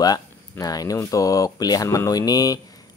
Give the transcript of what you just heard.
Nah, ini untuk pilihan menu ini.